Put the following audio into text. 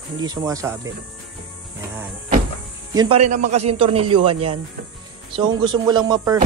Hindi sumasabit. Yan. Yun pa rin naman kasi yung tornilyuhan yan. So kung gusto mo lang ma-perfect